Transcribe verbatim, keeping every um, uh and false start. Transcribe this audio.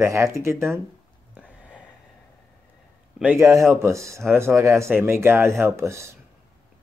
That have to get done. May God help us. That's all I gotta say. May God help us.